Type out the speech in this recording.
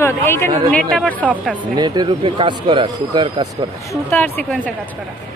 এইটা নেটটা আবার সফট আছে, নেটের উপরে কাজ করা, সুতার কাজ করা, সুতার সিকোয়েন্সের কাজ করা।